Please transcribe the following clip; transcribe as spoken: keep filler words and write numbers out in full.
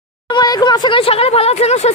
আসসালামু আলাইকুম, আশা করি সকালে ভালো আছেন।